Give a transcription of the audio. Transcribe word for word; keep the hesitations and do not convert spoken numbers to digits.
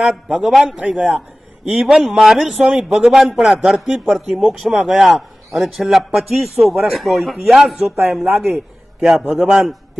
ભગવાન થઈ ગયા. ઇવન મહાવીર સ્વામી ભગવાન પણ આ ધરતી પરથી મોક્ષમાં ગયા. અને છેલ્લા પચીસો વર્ષનો ઇતિહાસ જોતા એમ લાગે કે આ ભગવાન.